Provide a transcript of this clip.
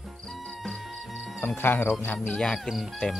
ค่อนข้างรกนะครับ มีหญ้าขึ้นเต็ม